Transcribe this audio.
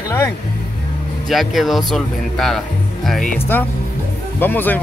¿La ven? Ya quedó solventada. Ahí está. Vamos a